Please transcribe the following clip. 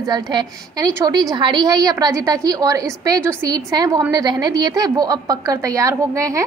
Result है। यानी छोटी झाड़ी है ये अपराजिता की और इस पे जो सीड्स हैं वो हमने रहने दिए थे, वो अब पककर तैयार हो गए हैं।